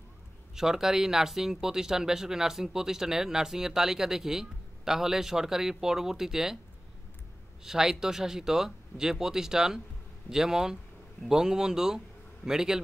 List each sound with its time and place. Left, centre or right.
0.6 s speech: centre
7.6 s speech: centre